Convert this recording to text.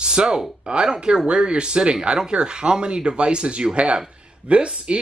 So, I don't care where you're sitting. I don't care how many devices you have. This